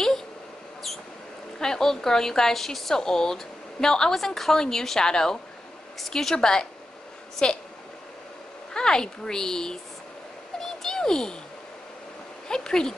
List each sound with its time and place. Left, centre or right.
1.6 s a woman's voice: centre
8.7 s a woman's voice: centre
10.6 s a sound: centre
12.4 s a woman's voice: centre